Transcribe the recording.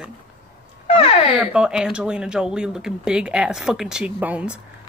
I don't care about Angelina Jolie looking big ass fucking cheekbones.